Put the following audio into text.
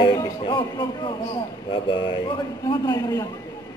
Service niya. Bye-bye.